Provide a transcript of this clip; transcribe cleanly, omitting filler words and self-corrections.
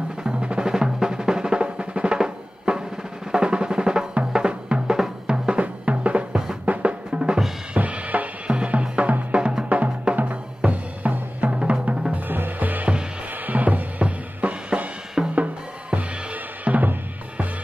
(no speech)